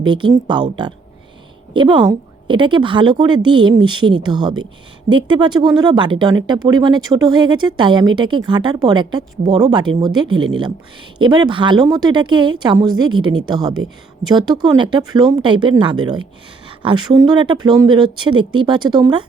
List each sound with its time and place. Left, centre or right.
0.0 s speech: centre